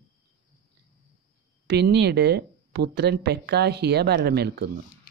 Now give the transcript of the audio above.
പിന്നീട് പുത്രൻ പെക്കാഹിയ ഭരണമേൽക്കുന്നു.